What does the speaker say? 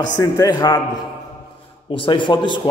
Sentar errado ou sair fora do esquadro.